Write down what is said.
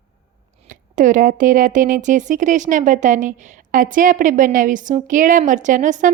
તો રાધે રાધેને જય શ્રી કૃષ્ણ બધાને. આજે આપણે બનાવીશું કેળા મરચાંનો.